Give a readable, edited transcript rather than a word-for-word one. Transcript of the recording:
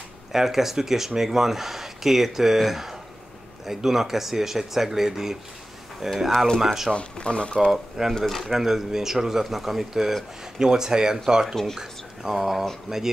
Elkezdtük, és még van két, egy dunakeszi és egy ceglédi állomása annak a rendezvény sorozatnak, amit 8 helyen tartunk a megyében.